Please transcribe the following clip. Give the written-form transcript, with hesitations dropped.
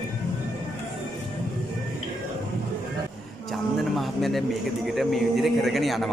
චන්දන මහත්මයා දැන් මේක දිගට මේ විදිහට කරගෙන යනවා.